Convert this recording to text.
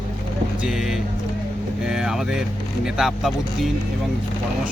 যে আমাদের নেতা আফতাবউদ্দিন এবং পরামর্শ।